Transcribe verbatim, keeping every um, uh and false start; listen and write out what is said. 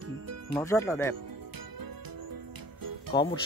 Nó rất là đẹp. Có một.